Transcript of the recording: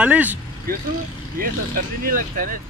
मालिश। क्यों? ये तो सर्दी नहीं लगता है ना।